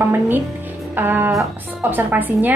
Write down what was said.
Menit observasinya.